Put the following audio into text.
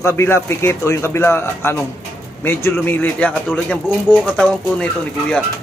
Kabila pikit o yung kabila ano, medyo lumilit yan. Katulad niyan, buong buo katawan po nito ni Kuya.